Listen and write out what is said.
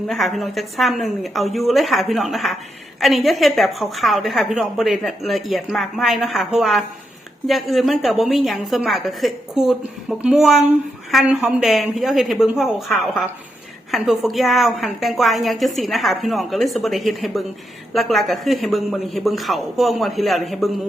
นะคะพี่น้องจักซ้ำหนึ่งนี่เอาอยู่เลยค่ะพี่น้องนะคะ อันนี้จะเฮ็ดแบบขาวๆเลยค่ะพี่น้องบ่ได้ละเอียดมากมายนะคะ เพราะว่า อย่างอื่นมันก็บ่มีหยังส่วนมากก็คือขูดหมกม่วง หั่นหอมแดงที่เจ้าเฮ็ดให้เบิ่งพอขาวๆค่ะ หั่นถั่วฝักยาวหั่นแตงกวาอิหยังจังซี่นะคะพี่น้องก็เลยสิบ่ได้เฮ็ดให้เบิ่งหลักๆก็คือให้เบิ่งมื้อนี้ให้เบิ่งข้าวเพราะว่างวดที่แล้วนี่ให้เบิ่งหมู